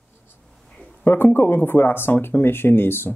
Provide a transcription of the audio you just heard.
Agora, como que eu vou em configuração aqui para mexer nisso?